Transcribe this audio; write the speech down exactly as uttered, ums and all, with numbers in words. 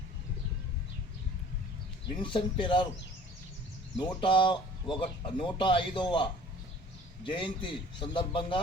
Vincent Ferrer నూట ఒక నూట ఐదవ జయంతి సందర్భంగా.